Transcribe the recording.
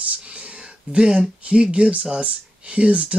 Then he gives us his